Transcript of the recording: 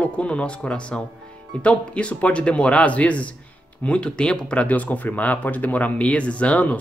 Colocou no nosso coração. Então, isso pode demorar, às vezes, muito tempo para Deus confirmar, pode demorar meses, anos.